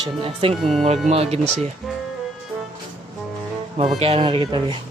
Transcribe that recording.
I think murag mao gid na siya. Mapakiana na kita biya.